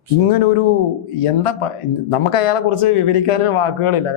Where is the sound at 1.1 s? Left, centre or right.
Left.